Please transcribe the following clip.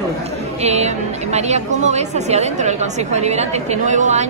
María, ¿cómo ves hacia adentro del Concejo Deliberante este nuevo año?